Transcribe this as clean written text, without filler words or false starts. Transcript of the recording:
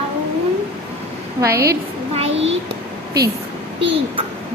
Brown. White. White. Pink. Pink.